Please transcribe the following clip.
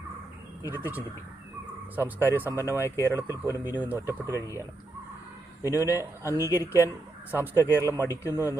ഇരുത്തി ചിന്തിപ്പിക്കും. സാംസ്കാരിക സമ്പന്നമായ കേരളത്തിൽ പോലും വിനു ഇന്ന് ഒറ്റപ്പെട്ട് കഴിയുകയാണ്. വിനുവിനെ അംഗീകരിക്കാൻ സാംസ്കാരിക കേരളം മടിക്കുന്നു.